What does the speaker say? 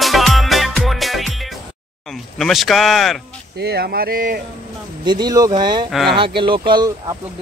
नमस्कार। ये हमारे दीदी लोग हैं। हाँ। यहाँ के लोकल आप लोग।